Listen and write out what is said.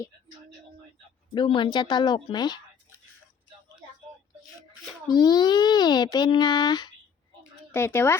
ดูเหมือนจะตลกไหม นี่เป็นไง แต่ว่า